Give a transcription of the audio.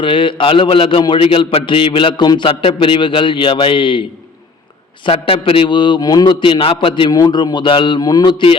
அலுவலக மொழிகள் பற்றி விளக்கும் சட்டப்பிரிவுகள் எவை? சட்டப்பிரிவு 343 முதல் 300.